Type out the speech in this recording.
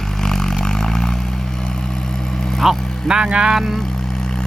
เอาหน้างาน